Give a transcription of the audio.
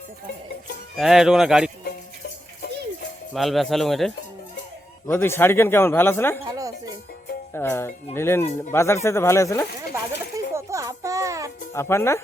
হ্যাঁ, এটা কোনো গাড়ি মাল বেচালুম এটা। বৌদি, শাড়ি কেন কেমন, ভালো আছে না? ভালো আছে। নিলেন, বাজার সাথে ভালো আছে না? হ্যাঁ, বাজারে থেকে কত আফার। আফার না?